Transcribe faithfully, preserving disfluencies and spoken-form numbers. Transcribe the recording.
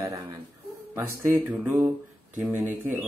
Sembarangan. Pasti dulu dimiliki.